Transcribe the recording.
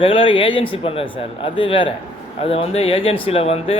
ரெகுலராக ஏஜென்சி பண்ணுறேன் சார், அது வேறு. அது வந்து ஏஜென்சியில் வந்து.